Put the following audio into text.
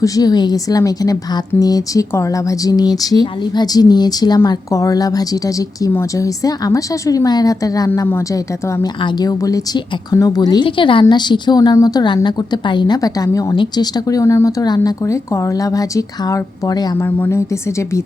খুশি হয়ে গেছিলাম। এখানে ভাত নিয়েছি, করলা ভাজি নিয়েছি, ডালি ভাজি নিয়েছিলাম। আর করলা ভাজিটা যে কি মজা হয়েছে! আমার শাশুড়ি মায়ের হাতের রান্না মজা, এটা তো আমি আগেও বলেছি, এখনও বলি। থেকে রান্না শিখে ওনার মতো রান্না করতে পারি না, বাট আমি অনেক চেষ্টা করি ওনার মতো রান্না করে। করলা ভাজি খাওয়ার পরে আমার মনে হইতেছে যে